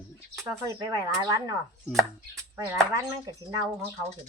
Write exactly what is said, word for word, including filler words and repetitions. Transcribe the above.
ก็เคยไปไว้หลายวันเนาะ อืม ไว้หลายวันมันก็สิเน่าของเขาสิ